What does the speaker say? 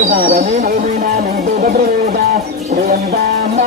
శ్రియంతాం.